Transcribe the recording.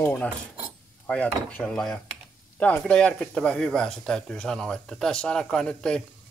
Lounasajatuksella. Ja tää on kyllä järkyttävän hyvää, se täytyy sanoa, että tässä ainakaan nyt ei.